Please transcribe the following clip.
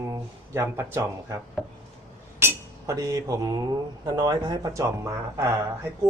ยำปลาจ่อมครับ พอดีผมน้าน้อยก็ให้ปลาจ่อมมาให้กู้